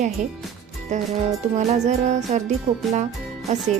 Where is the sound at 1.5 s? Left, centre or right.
Right.